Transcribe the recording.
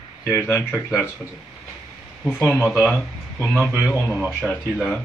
Yerdən köklər çıxacaq. Bu formada bundan böyük olmamaq şərti ilə.